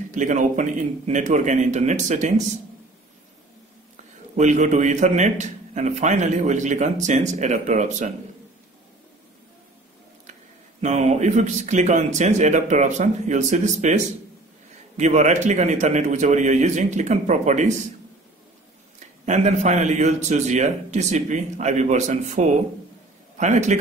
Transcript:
Click on open in network and internet settings. We'll go to Ethernet and finally we'll click on change adapter option. Now if you click on change adapter option, you'll see this page. Give a right click on Ethernet, whichever you're using, click on properties, and then finally you'll choose here TCP IP version 4. Finally click